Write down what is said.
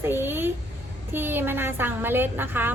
สีที่มนาสั่งเมล็ดนะคะ